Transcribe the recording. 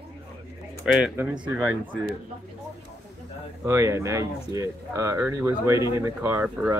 Wait, let me see if I can see it. Oh yeah, now you can see it. Ernie was waiting in the car for